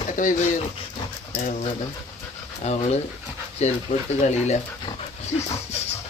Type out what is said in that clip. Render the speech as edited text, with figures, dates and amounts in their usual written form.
Bye bye. എവിടെ അവള് ചെരുപ്പെടുത്ത് കളിയില്ല.